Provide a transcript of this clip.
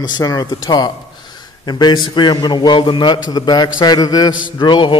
The center at the top. And basically I'm going to weld a nut to the back side of this, drill a hole.